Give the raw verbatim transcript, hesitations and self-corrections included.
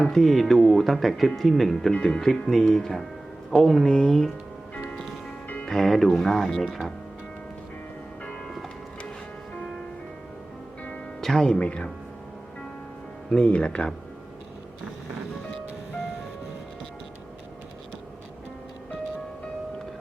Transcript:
ที่ดูตั้งแต่คลิปที่หนึ่งจนถึงคลิปนี้ครับ องค์นี้ แท้ดูง่ายไหมครับ ใช่ไหมครับ นี่แหละครับ